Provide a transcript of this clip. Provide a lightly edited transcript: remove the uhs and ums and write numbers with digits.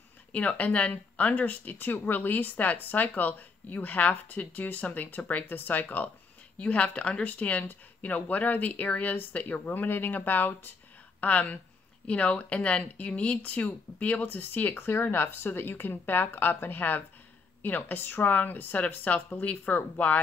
And then to release that cycle, you have to do something to break the cycle. You have to understand, what are the areas that you're ruminating about, and then you need to be able to see it clear enough so that you can back up and have, a strong set of self-belief for why.